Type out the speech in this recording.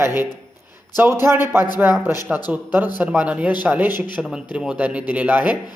आहेत. चौथ्या आणि पाचव्या प्रश्नाचं उत्तर सन्माननीय शालेय शिक्षण मंत्री महोदयांनी दिलेलं आहे.